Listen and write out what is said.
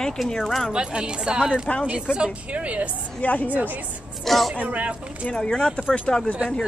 Year round, and But he's at 100 pounds he could so be. curious. So Yeah, he is. He's Well, and around. You know, you're not the first dog who's been here.